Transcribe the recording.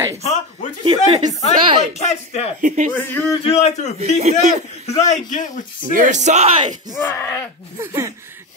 Huh? What'd you say? I didn't quite catch that. Would you like to repeat that? Because I didn't get what you said. Your size!